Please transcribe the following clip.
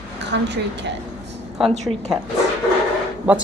Country Cat. Country Cat.